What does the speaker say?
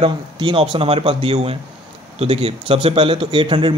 हम तीन ऑप्शन हमारे पास दिए हुए हैं, तो देखिए सबसे पहले तो 800।